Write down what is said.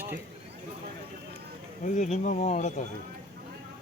ওই যে নিম্ন মামা আছে।